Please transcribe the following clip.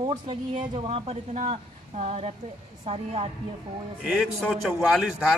Force लगी है जो वहाँ पर इतना सारी RPF हो या 144 धारा।